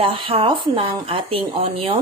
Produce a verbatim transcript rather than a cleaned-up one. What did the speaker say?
Half ng ating onion.